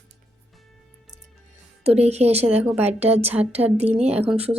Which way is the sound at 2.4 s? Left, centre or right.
Centre.